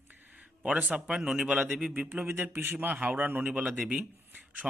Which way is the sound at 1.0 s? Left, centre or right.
Centre.